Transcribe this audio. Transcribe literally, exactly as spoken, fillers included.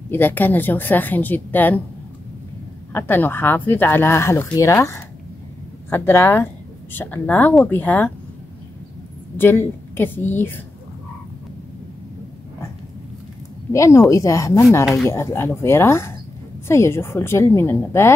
إذا كان الجو ساخن جدا، حتى نحافظ على ألوفيرا خضراء إن شاء الله وبها جل كثيف، لأنه إذا أهملنا ري الألوفيرا سيجف الجل من النبات.